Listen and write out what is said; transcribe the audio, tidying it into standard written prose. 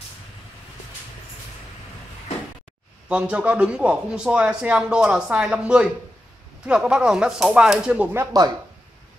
Vâng, chiều cao đứng của khung xe em đo là size 50. Thích hợp các bác là 1m63 đến trên 1m7.